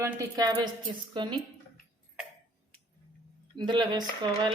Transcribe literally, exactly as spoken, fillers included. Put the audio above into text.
Cabbage తీసుకొని ఇందులో వేసుకోవాలి.